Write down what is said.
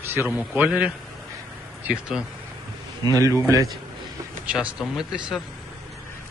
В сірому кольорі. Ті, хто не люблять часто митися.